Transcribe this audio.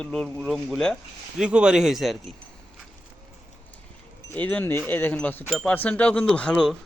লোমগুলা recovery হয়েছে আর কি। এই জন্যে এই দেখেন বাছুরটা পার্সেন্টটাও কিন্তু ভালো।